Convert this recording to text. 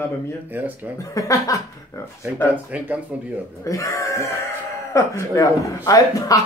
Bei mir. Ja, ist klar. Hängt ganz von dir ab. Ja. Ja, alten.